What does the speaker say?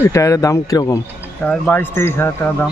এই টায়ারের দাম কীরকম? তার 22-23 হাজার টাকা দাম।